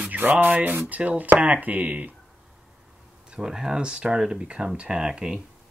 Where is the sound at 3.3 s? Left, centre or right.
Centre.